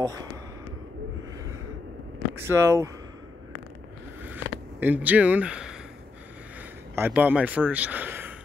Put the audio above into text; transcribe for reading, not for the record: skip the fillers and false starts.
So, in June, I bought my first